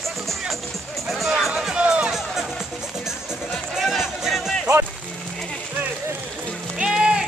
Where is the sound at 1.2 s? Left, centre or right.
Centre.